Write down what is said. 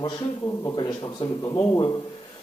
Машинку, ну, конечно, абсолютно новую.